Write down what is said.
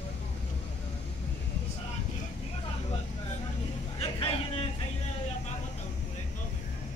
那开心呢？开心呢，要把我抖出来搞。